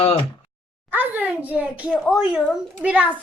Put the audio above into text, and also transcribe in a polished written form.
Az önceki oyun biraz.